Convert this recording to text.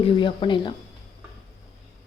घेऊया आपण याला.